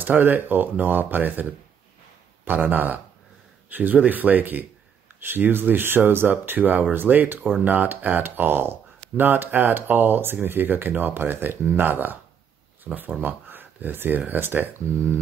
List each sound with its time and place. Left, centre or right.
0.0 s speech: right